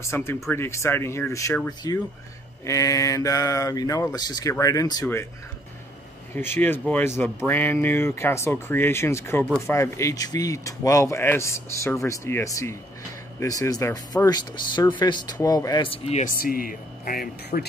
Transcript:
Something pretty exciting here to share with you. And you know what? Let's just get right into it. Here she is, boys, the brand new Castle Creations Cobra 5 HV 12S Surfaced ESC. This is their first Surface 12S ESC. I am pretty